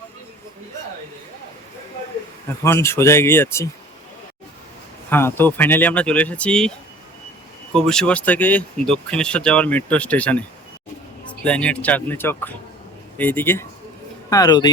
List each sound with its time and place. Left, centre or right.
2.6 s speech: centre
5.0 s speech: centre